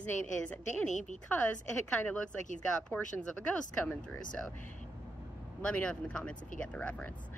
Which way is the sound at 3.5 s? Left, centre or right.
Centre.